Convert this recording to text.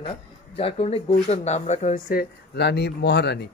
না, যার কারণে গরুটার নাম রাখা হয়েছে রানী মহারানী।